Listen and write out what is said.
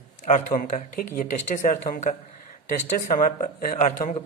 Earthworm का, ठीक। ये टेस्टिस है अर्थवर्म का। टेस्टिस हमारे अर्थवर्म के।